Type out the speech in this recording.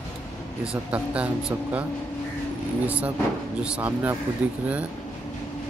ये सब तख्ता है हम सबका। ये सब जो सामने आपको दिख रहे हैं।